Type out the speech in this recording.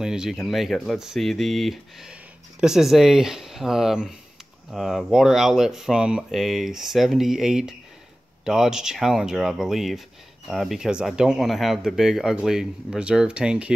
Clean as you can make it. Let's see, this is a water outlet from a 78 Dodge Challenger, I believe, because I don't want to have the big ugly reserve tank here.